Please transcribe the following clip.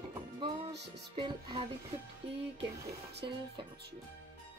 Vores spil har vi købt i genbrug til 25.